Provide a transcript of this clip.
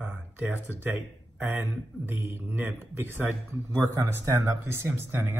day after day, and the nib, because I work on a stand-up. You see I'm standing